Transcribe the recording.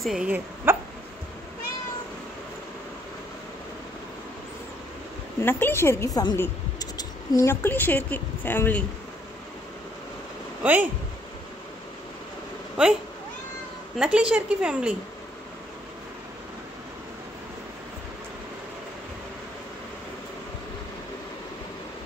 से ये नकली शेर की फैमिली, नकली शेर की फैमिली। ओए ओए, नकली शेर की फैमिली।